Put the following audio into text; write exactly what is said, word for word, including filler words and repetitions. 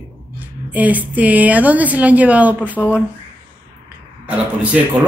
Este, ¿a dónde se lo han llevado, por favor? A la policía de Colombia.